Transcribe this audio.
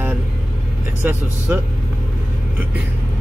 Excessive soot.